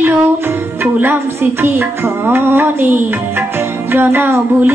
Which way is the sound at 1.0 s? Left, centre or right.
Right.